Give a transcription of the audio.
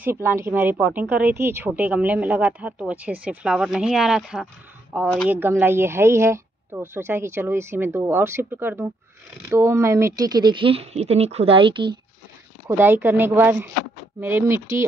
इसी प्लांट की मैं रिपॉटिंग कर रही थी, छोटे गमले में लगा था तो अच्छे से फ्लावर नहीं आ रहा था, और ये गमला ये है ही है, तो सोचा कि चलो इसी में दो और शिफ्ट कर दूं। तो मैं मिट्टी की देखिए इतनी खुदाई की, खुदाई करने के बाद मेरे मिट्टी।